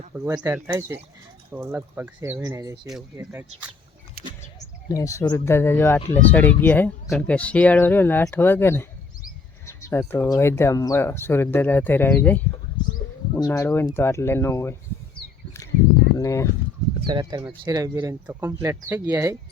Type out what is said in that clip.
લગભગ વધારે થાય છે તો લગભગ છે વીણાઈ જશે એવું છે કંઈક. ને સુરત દાદા જો આટલે સડી ગયા છે, કારણ કે શિયાળો રહ્યો ને 8 વાગે ને તો એકદમ સુરત દાદા અત્યારે આવી જાય. ઉનાળો હોય ને તો આટલે ન હોય. અને અત્યારમાં શિરાઈ બિરાઈ તો કમ્પ્લીટ થઈ ગયા છે.